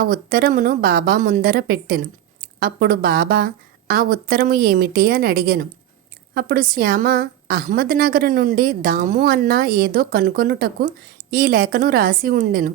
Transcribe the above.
ఆ ఉత్తరమును బాబా ముందర పెట్టెను. అప్పుడు బాబా ఆ ఉత్తరము ఏమిటి అని అడిగాను. అప్పుడు శ్యామ అహ్మద్ నగర్ నుండి దాము అన్న ఏదో కనుకొనుటకు ఈ లేఖను రాసి ఉండెను.